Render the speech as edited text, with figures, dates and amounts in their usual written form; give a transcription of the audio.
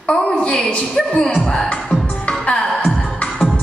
Oh yeah, чики-бумба.